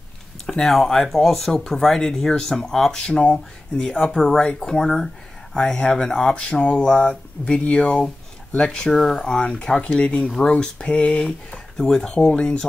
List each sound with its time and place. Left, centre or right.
0.5 s speech: centre